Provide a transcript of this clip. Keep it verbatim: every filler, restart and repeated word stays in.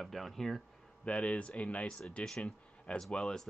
Down here. That is a nice addition, as well as the